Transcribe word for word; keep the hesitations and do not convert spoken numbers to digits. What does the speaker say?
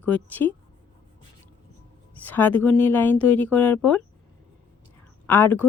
করছি। সাত ঘূর্ণি লাইন তৈরি করার পর আট।